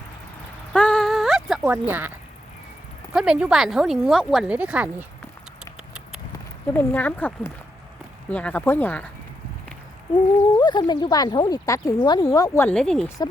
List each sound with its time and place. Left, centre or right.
0.7 s a sound: centre
1.9 s speech: centre
6.7 s speech: centre
10.6 s speech: centre